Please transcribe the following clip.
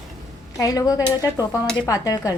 काही लोक काय करतात, टोपामध्ये पातळ करतात.